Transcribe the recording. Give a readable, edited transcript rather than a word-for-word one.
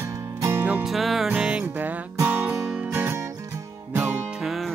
No turning back. No turning.